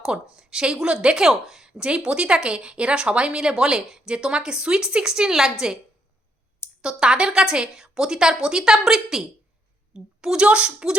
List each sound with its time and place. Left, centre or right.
0.0 s speech: centre
6.8 s speech: centre
9.9 s a sound: centre
10.4 s a woman's voice: right